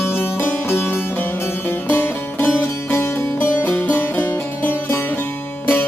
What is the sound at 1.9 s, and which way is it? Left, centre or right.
Music, left.